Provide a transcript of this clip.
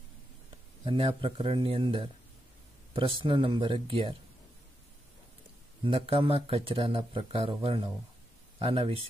અને આ પ્રકરણની અંદર પ્રશ્ન નંબર 11, નકામા કચરાના પ્રકારો વર્ણવો, આના વિશે.